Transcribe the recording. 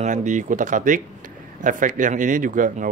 Jangan dikutak-atik. Efek yang ini juga nggak.